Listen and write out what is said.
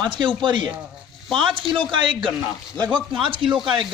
5 के ऊपर ही है। 5 किलो का एक गन्ना, लगभग 5 किलो का एक।